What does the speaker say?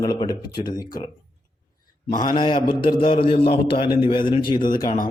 പഠിപ്പിച്ചൊരു ദിക്ർ. മഹാനായ അബൂദർദ റളിയല്ലാഹു തആല നിവേദനം ചെയ്തത് കാണാം.